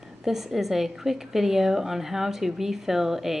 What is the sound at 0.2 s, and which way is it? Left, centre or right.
A woman's voice, centre.